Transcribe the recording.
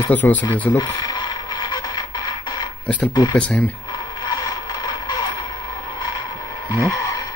Estas son las salidas de Loki. Ahí está el puro PCM, ¿no?